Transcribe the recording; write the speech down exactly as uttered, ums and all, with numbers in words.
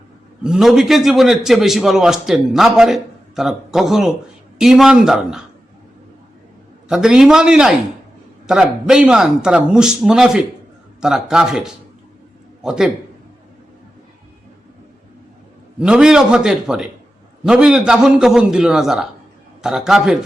নবীকে জীবনের চেয়ে বেশি ভালোবাসতে না পারে, তারা কখনো ইমানদার না, তাদের ইমানই নাই, তারা বেঈমান, তারা মুনাফিক, তারা কাফের। অতএব নবীর অফাতের পরে নবীর দাফন কাফন দিল না যারা, তারা কাফের।